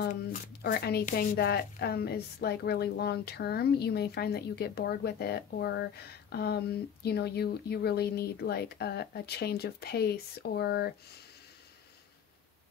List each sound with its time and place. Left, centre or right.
0.1 s speech: left